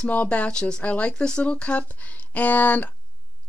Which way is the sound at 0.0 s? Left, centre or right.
Centre.